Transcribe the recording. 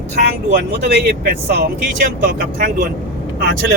ทางด่วนมอเตอร์เวย์ M82 ที่เชื่อมต่อกับทางด่วน เฉลิม